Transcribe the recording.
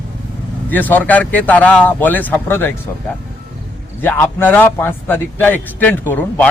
যে সরকারকে তারা বলে সাম্প্রদায়িক সরকার, যে আপনারা 5 তারিখটা এক্সটেন্ড করুন।